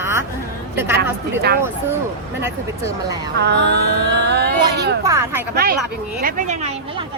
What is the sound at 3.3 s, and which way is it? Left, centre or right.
Speech, right.